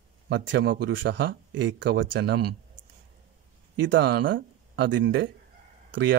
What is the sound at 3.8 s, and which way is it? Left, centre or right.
Speech, right.